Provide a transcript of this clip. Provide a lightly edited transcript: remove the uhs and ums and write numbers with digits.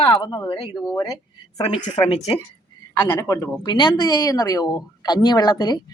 ആവുന്നത് വരെ ഇതുപോലെ ശ്രമിച്ച് ശ്രമിച്ച് അങ്ങനെ കൊണ്ടുപോകും. പിന്നെ എന്ത് ചെയ്യുന്നറിയോ? കഞ്ഞി വെള്ളത്തിൽ.